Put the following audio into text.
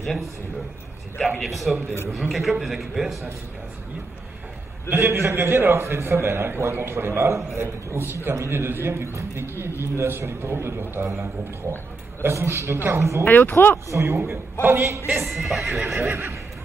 Vienne, c'est le derby d'Epsom, le Jockey Club des AQPS, ainsi dit. Deuxième du Jacques de Vienne, alors que c'est une femelle, hein, elle courait contre les mâles. Elle a aussi terminé deuxième du prix des Guilledines sur l'hippodrome de Durtal, un groupe 3. La souche de Caruso. Allez au trot. Soyoung, Honey, et c'est parti au trot.